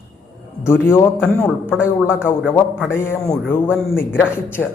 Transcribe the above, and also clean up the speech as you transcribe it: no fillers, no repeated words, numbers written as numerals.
ദുര്യോധനൻ ഉൾപ്പെടെയുള്ള കൗരവപ്പടയെ മുഴുവൻ നിഗ്രഹിച്ച്.